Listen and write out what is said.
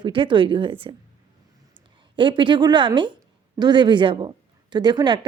পিঠে তৈরি হয়েছে। এই পিঠেগুলো আমি দুধে ভিজাবো। তো দেখুন, একটা।